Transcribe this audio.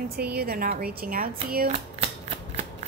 To you, they're not reaching out to you.